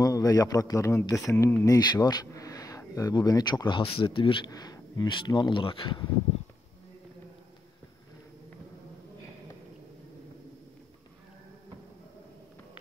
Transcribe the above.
Ve yapraklarının deseninin ne işi var? Bu beni çok rahatsız etti bir Müslüman olarak.